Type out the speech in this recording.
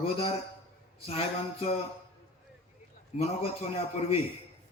अगोदर साहेबांचं मनोगत होण्यापूर्वी.